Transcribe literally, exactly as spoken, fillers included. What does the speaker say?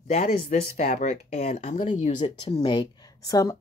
That is this fabric, and I'm gonna use it to make some